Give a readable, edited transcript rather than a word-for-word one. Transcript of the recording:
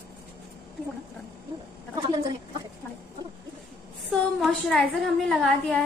सो moisturiser हमने लगा दिया है।